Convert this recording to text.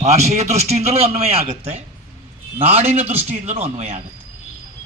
ಭಾಷೆಯ ದೃಷ್ಟಿಯಿಂದಲೂ ಅನ್ವಯ ಆಗುತ್ತೆ, ನಾಡಿನ ದೃಷ್ಟಿಯಿಂದಲೂ ಅನ್ವಯ ಆಗುತ್ತೆ.